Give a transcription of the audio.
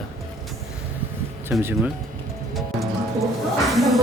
점심을.